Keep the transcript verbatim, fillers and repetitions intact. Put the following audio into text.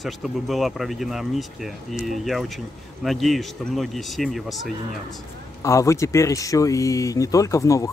Чтобы была проведена амнистия, и я очень надеюсь, что многие семьи воссоединятся. А вы теперь еще и не только в новых